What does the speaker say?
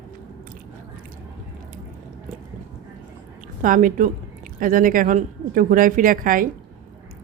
তো আমি একটু এজনকে এখন একটু ঘুরাই ফিরে খাই।